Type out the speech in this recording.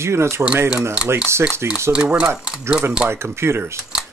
Units were made in the late 60s, so they were not driven by computers.